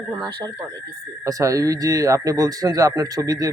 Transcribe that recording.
ঘুম আসার পরে দিছি। আচ্ছা, এই যে আপনি বলছেন যে আপনার ছবি দিয়ে।